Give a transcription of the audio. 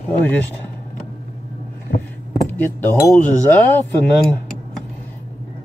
So we just get the hoses off and then